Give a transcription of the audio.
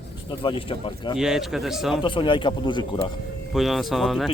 120 parka. I jajeczka też są. A to są jajka po dużych kurach. Po ile są one?